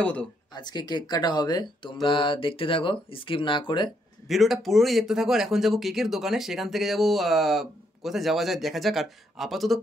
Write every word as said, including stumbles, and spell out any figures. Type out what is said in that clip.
তো আজকে কেক কাটা হবে, তোমরা দেখতে থাকো স্কিপ না করে, ভিডিওটা পুরোই দেখতে থাকো। আর এখন যাবো কেকের দোকানে, সেখান থেকে যাবো কোথায় যাওয়া যায় দেখা যাক। আর আপাতত।